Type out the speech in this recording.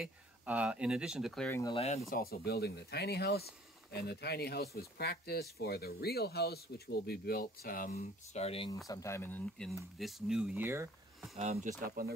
In addition to clearing the land, it's also building the tiny house. And the tiny house was practice for the real house, which will be built starting sometime in this new year, just up on the